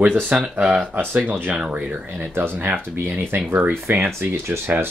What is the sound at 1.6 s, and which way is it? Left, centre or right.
Speech, right.